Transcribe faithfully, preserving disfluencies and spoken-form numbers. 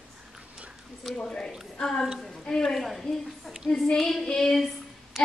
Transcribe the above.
Disabled rights. Um, anyway, his, his name is.